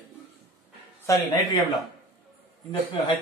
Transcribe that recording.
Sorry nitric அமிலம். இந்த